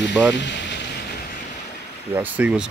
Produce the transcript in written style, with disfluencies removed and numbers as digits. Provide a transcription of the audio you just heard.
Everybody, y'all see what's